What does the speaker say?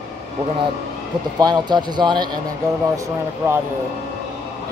We're gonna put the final touches on it and then go to our ceramic rod here.